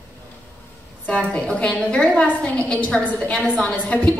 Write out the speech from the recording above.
Exactly. Okay, and the very last thing in terms of Amazon is, have people